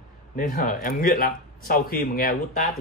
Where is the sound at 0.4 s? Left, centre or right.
Left.